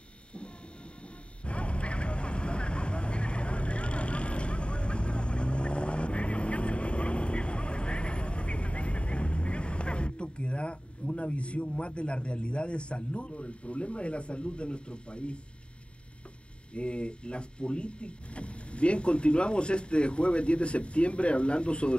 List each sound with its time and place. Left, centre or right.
1.4 s vehicle: left
16.7 s speech: left